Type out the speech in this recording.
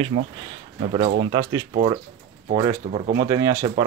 Mismo. Me preguntasteis por esto, por cómo tenía separado.